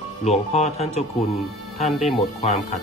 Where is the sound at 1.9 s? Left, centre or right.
Centre.